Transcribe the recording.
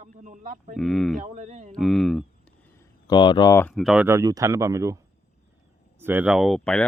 ทำถนนลัดไป อืม แถวเลยนี่ ก็รอเราอยู่ทันหรือเปล่าไม่รู้ สวยเราไปแล้ว